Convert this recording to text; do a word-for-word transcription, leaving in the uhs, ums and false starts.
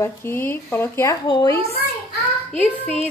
Aqui, coloquei arroz e fiz.